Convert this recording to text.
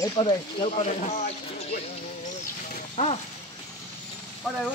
Padai, padai. Ha. Padai.